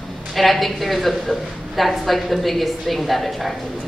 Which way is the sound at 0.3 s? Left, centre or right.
Centre.